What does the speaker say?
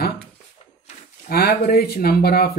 Average number of